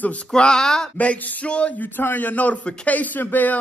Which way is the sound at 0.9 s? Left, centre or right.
Left.